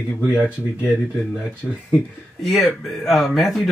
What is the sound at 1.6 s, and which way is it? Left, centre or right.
Speech, centre.